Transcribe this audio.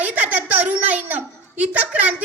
तर त्या तरुणाईनं इथं क्रांती.